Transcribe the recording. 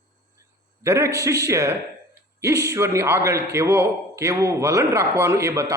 દરેક શિષ્ય ઈશ્વરની આગળ કેવું વલણ રાખવાનું એ બતાવે.